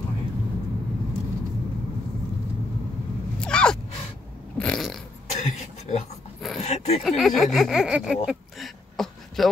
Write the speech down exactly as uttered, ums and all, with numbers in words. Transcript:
T'as eu peur. T'as cru que j'allais tout droit.